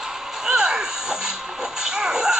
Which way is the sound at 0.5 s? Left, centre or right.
Right.